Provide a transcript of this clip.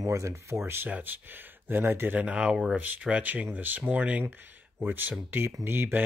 More than 4 sets. Then I did an hour of stretching this morning with some deep knee bends.